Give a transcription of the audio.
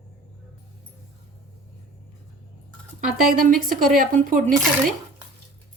आता एकदा मिक्स करूया आपण फोडणी सगळी.